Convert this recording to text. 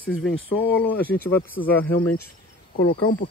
Vem solo, a gente vai precisar realmente colocar um pouquinho.